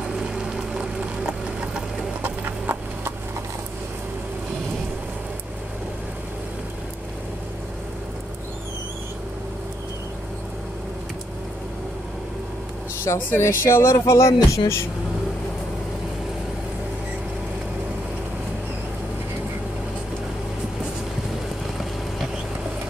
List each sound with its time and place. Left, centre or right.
2.2 s a sound: right
13.1 s speech: left
13.4 s speech: left